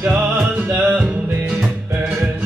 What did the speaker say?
Your love, it burns.